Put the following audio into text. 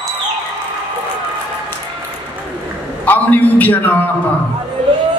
Amri mpya nawapa.